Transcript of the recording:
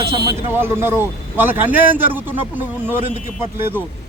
సంబంధించిన వాళ్ళు ఉన్నారు. వాళ్ళకి అన్యాయం జరుగుతున్నప్పుడు నువ్వు నోరెందుకు ఇప్పట్లేదు?